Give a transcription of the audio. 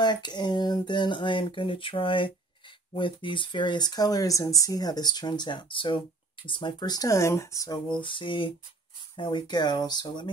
And then I am going to try with these various colors and see how this turns out. So it's my first time, so we'll see how we go. So let me